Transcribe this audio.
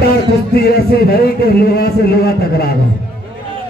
कुश्ती ऐसी भाई कि लोहा से लोहा टकरा गया।